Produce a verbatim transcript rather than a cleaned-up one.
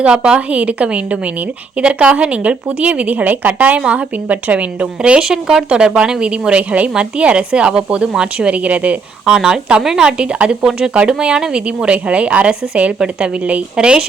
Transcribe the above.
பாதுகாப்பாக இருக்க வேண்டுமெனில் இதற்காக நீங்கள் புதிய விதிகளை கட்டாயமாக பின்பற்ற வேண்டும். ரேஷன் கார்டு தொடர்பான விதிமுறைகளை மத்திய அரசு அவ்வப்போது மாற்றி வருகிறது. ஆனால் தமிழ்நாட்டில் அதுபோன்ற கடுமையான விதிமுறைகளை அரசு செயல்படுத்தவில்லை. ரேஷன்.